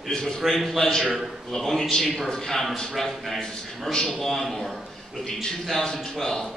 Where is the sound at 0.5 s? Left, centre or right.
Centre.